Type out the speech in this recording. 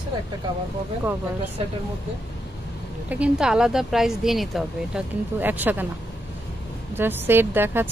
একটা কভার পাবেন একটা সেটের মধ্যে। এটা কিন্তু আলাদা প্রাইস দিয়ে নিতে হবে, এটা কিন্তু একসাথে না, জাস্ট সেট দেখাচ্ছে।